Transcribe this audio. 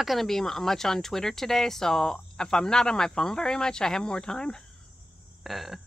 Not going to be much on Twitter today, so if I'm not on my phone very much, I have more time.